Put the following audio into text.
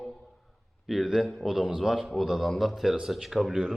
Bir de odamız var. Odadan da terasa çıkabiliyoruz.